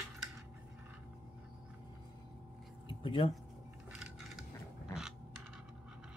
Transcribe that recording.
이쁘죠?